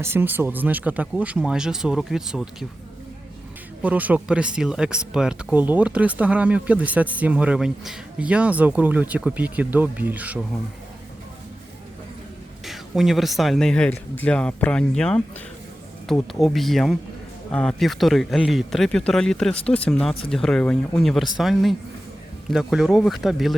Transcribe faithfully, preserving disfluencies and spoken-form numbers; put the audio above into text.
сімсот, знижка також майже сорок відсотків. Порошок Персіл Експерт Колор триста грамів п'ятдесят сім гривень. Я заокруглюю ті копійки до більшого. Універсальний гель для прання. Тут об'єм півтори літри, півтора літри, сто сімнадцять гривень. Універсальний для кольорових та білих.